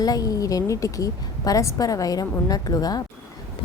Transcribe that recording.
ఈ రెండింటికీ పరస్పర వైరం ఉన్నట్లుగా.